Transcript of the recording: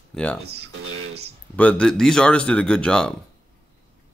Yeah. It's hilarious. But these artists did a good job.